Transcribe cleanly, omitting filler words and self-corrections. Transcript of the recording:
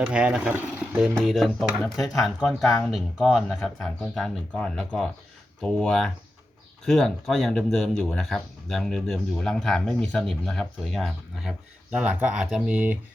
แท้นะครับ เดินดีเดินตรงนะครับใช้ถ่านก้อนกลาง 1 ก้อนนะครับถ่านก้อนกลาง 1 ก้อน แล้วก็ตัว เครื่องก็ยังเดิมๆอยู่นะครับยังเดิมๆอยู่รังถ่านไม่มีสนิมนะครับ สวยงามนะครับ ด้านหลังก็อาจจะมี